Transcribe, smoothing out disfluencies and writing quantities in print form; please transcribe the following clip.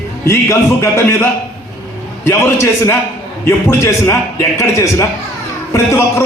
ఈ గల్ఫ్ గడ్డ మీద ఎవరు చేసినా, ఎప్పుడు చేసినా, ఎక్కడ చేసినా ప్రతి ఒక్కరు.